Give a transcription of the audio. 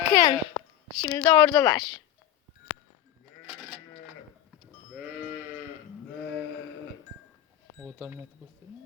Bakın. Şimdi oradalar. O kadar net gösteriyor.